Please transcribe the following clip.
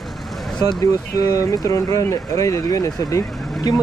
7 दिवस मित्रांनो राहिले वेण्यासाठी. किंमत?